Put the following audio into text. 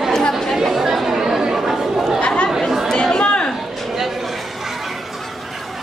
Come on.